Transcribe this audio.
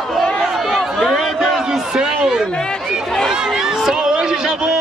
Meu Deus do céu! Só hoje já vou.